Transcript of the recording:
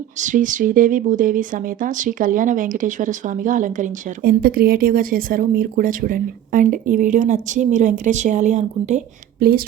శ్రీ శ్రీదేవి భూదేవి సమేత శ్రీ కళ్యాణ వెంకటేశ్వర స్వామిగా అలంకరించారు. ఎంత క్రియేటివ్గా చేశారో మీరు కూడా చూడండి. అండ్ ఈ వీడియో నచ్చి మీరు ఎంకరేజ్ చేయాలి అనుకుంటే ప్లీజ్.